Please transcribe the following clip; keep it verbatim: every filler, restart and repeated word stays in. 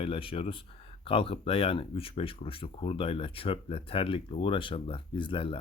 Paylaşıyoruz. Kalkıp da yani üç beş kuruşluk hurdayla, çöple, terlikle uğraşanlar bizlerle.